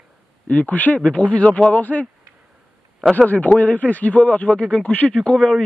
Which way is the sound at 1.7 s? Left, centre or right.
Left.